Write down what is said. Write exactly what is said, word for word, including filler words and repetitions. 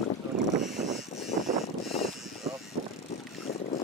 Up.